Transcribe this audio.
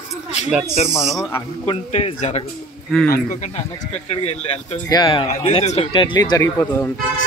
Sir మనం అనుకుంటే జరగదు, అనుకోకుండా అన్ఎక్స్పెక్టెడ్ గా వెళ్తాం. అన్ఎక్స్పెక్టెడ్లీ జరిగిపోతుంది.